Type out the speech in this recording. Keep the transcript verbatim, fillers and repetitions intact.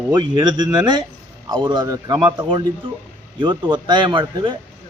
ಹೋಗಿ ಹೇಳಿದಿಂದನೇ ಅವರು ಅದರ ಕ್ರಮ ತಗೊಂಡಿದ್ದು. ಇವತ್ತು ಒತ್ತಾಯ ಮಾಡ್ತೇವೆ.